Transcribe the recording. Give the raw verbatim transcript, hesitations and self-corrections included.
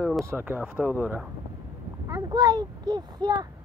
اونو ساکه افتاو داره. از گوی کسیا.